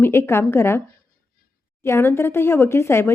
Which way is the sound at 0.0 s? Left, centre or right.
Left.